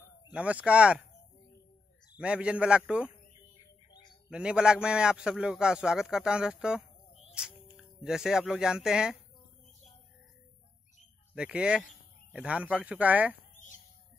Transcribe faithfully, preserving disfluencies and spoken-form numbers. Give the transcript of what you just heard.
नमस्कार, मैं vision block to नन्ही ब्लाक में मैं आप सब लोगों का स्वागत करता हूं। दोस्तों जैसे आप लोग जानते हैं, देखिए ये धान पक चुका है।